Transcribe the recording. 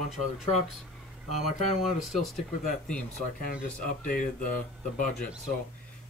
Bunch of other trucks. I kind of wanted to still stick with that theme, so I kind of just updated the budget. So.